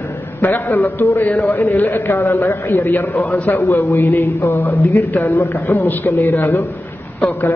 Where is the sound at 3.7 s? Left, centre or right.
Left.